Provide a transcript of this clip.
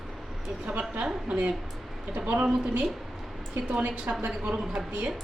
এই খাবারটা মানে এটা বড়ার মতনই খেতে অনেক স্বাদ লাগে গরম ভাত দিয়ে।